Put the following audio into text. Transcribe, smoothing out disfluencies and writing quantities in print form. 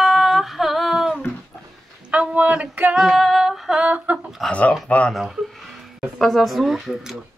Home. I wanna go home. Also auch Warner. Was sagst du?